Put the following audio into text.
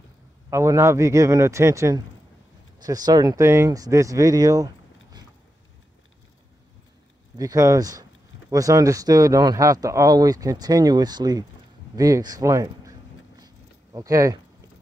I will not be giving attention to certain things this video because what's understood don't have to always continuously be explained. Okay?